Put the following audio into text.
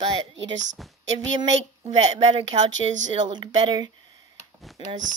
But you just, if you make better couches, it'll look better.